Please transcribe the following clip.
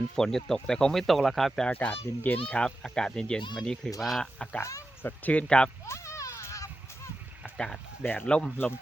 ฝนจะตกแต่คงไม่ตกแล้วครับ แต่อากาศเย็นๆครับ อากาศเย็นๆวันนี้คือว่าอากาศสดชื่นครับ อากาศแดดร่มลม